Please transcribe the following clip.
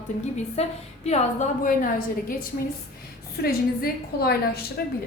Gibi ise biraz daha bu enerjilere geçmeniz sürecinizi kolaylaştırabilir.